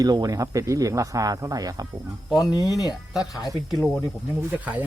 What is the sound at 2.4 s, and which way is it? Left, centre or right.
Speech, centre.